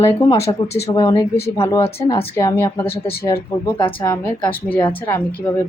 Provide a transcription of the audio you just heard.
আলাইকুম, আশা করছি সবাই অনেক বেশি ভালো আছেন। আজকে আমি আপনাদের সাথে শেয়ার করব কাঁচা আমের কাশ্মীরি আচার আমি কিভাবে।